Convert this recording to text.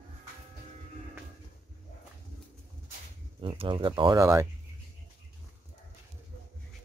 Nó kết nối ra đây.